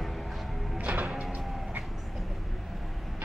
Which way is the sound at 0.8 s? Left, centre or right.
Right.